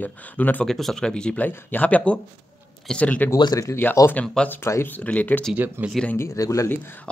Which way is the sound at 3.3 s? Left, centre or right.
Left.